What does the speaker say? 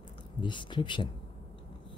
Description.